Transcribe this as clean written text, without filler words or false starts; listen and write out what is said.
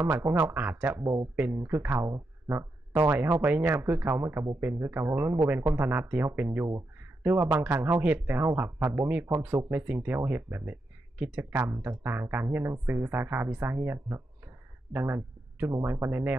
ມາດຂອງເຮົາອາດຈະບໍ່ເປັນຄືເຂົາເນາະ, ຕໍ່ໃຫ້ເຮົາພະຍາຍາມຄືເຂົາ ມັນກໍບໍ່ເປັນຄືເຂົາ ເພາະມັນບໍ່ແມ່ນຄວາມຖະໜັດທີ່ເຮົາເປັນຢູ່. ຫຼືວ່າບາງຄັ້ງເຮົາເຮັດ ແຕ່ເຮົາພັດບໍ່ມີຄວາມສຸກໃນສິ່ງທີ່ເຮົາເຮັດແບບນີ້, ກິດຈະກຳຕ່າງໆ ການຮຽນໜັງສື ສາຂາວິຊາຮຽນເນາະ. ດັ່ງນັ້ນ ຈຸດມຸ່ງໝາຍຂອງໃນແນ